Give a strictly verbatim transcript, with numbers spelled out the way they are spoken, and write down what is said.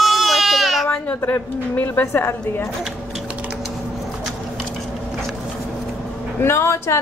Mismo es que yo la baño tres mil veces al día. No, Chan.